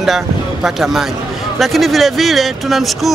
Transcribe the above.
Kupata maji. Lakini vile vile tunamshukuru.